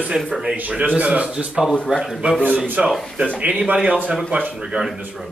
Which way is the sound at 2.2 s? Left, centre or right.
Right.